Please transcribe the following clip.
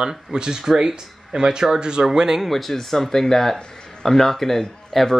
Which is great, and my Chargers are winning, which is something that I'm not gonna ever.